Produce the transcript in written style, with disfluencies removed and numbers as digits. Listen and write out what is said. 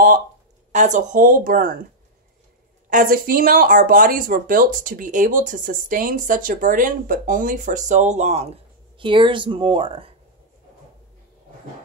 As a whole burn. As a female, our bodies were built to be able to sustain such a burden, but only for so long. Here's more.